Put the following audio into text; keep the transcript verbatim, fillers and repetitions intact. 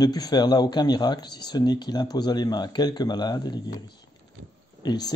Ne put faire là aucun miracle, si ce n'est qu'il imposa les mains à quelques malades et les guérit. Et il.